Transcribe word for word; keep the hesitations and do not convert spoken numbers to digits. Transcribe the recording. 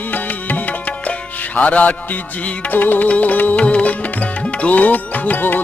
সারাটি জীবন দুঃখ।